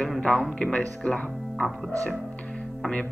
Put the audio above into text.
Down কিংবা scale up হচ্ছে। আমি।